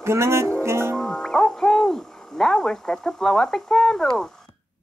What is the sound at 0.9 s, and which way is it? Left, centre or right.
Music, centre.